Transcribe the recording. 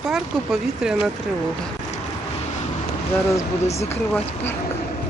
Парку повітряна тривога. Зараз будуть закривати парк.